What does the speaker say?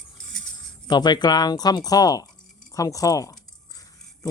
ต่อไปกลางคว่ำข้อคว่ำข้อ